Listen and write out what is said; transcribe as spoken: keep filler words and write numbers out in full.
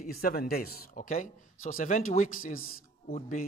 Is seven days, okay? So seventy weeks is would be.